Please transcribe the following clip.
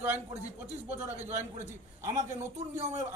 Join করেছি, 25 বছর আগে জয়েন করেছি, আমাকে নতুন নিয়মে।